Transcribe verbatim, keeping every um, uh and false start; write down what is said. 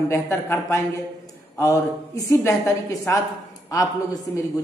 बेहतर कर पाएंगे। और इसी बेहतरी के साथ आप लोगों से मेरी।